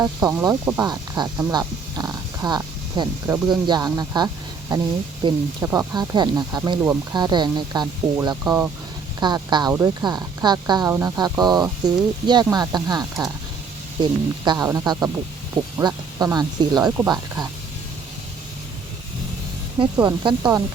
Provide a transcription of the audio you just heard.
200 กว่าบาทค่ะสำหรับ ค่าแผ่นกระเบื้องยางนะคะ อันนี้เป็นเฉพาะค่าแผ่นนะคะ ไม่รวมค่าแรงในการปูแล้วก็ค่ากาวด้วยค่ะ ค่ากาวนะคะ ก็ซื้อแยกมาต่างหากค่ะ เป็นกาวนะคะกระปุกละประมาณ 400 กว่าบาทค่ะ ในส่วนขั้นตอน